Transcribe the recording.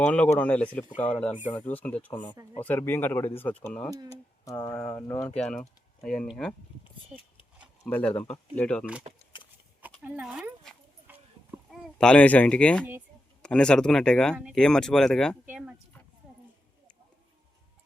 ఫోన్లో కూడా ఉండాలి స్లిప్ కావాలంటే, దాంట్లో చూసుకుని తెచ్చుకుందాం. ఒకసారి బియ్యం కట్ట కూడా తీసుకొచ్చుకుందాం. నూనె క్యాను అవన్నీ. బయలుదేరదాం, లేట్ అవుతుంది. తాళం వేసావు ఇంటికి? అన్నీ సర్దుకున్నట్టేగా, ఏం మర్చిపోలేదుగా? ఇంకేం మర్చిపో.